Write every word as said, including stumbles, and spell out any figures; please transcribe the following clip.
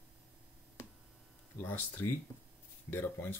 Last three data points.